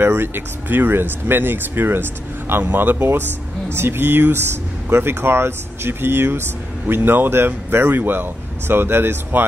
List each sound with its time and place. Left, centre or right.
0.0 s speech: right